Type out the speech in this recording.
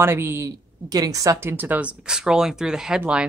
To be getting sucked into those scrolling through the headlines.